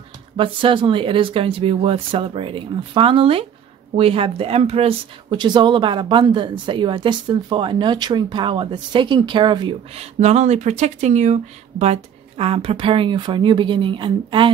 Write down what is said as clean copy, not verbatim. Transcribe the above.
But certainly it is going to be worth celebrating. And finally, we have the Empress, which is all about abundance that you are destined for, a nurturing power that's taking care of you, not only protecting you, but preparing you for a new beginning and